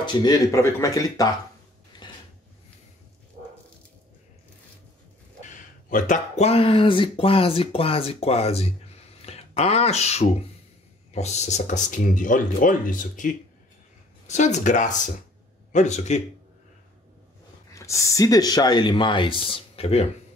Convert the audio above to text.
Nele pra ver como é que ele tá. Olha, tá quase, quase, quase, quase. Acho. Nossa, essa casquinha de... Olha, olha isso aqui. Isso é uma desgraça. Olha isso aqui. Se deixar ele mais... Quer ver?